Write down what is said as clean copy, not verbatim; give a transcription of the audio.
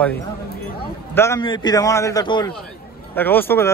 دغه مې پی د مانه دلته ټول لکه اوس وګوره.